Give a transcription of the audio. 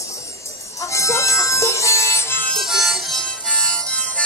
Ach so, ach so.